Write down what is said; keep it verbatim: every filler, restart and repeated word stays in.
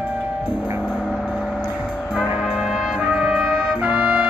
(no speech)